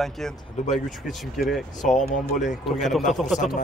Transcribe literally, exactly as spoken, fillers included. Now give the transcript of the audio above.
Keyin Dubayga uchib ketishim kerak. Sog' omon bo'ling, ko'rganimdan To'xta, to'xta, xursandman.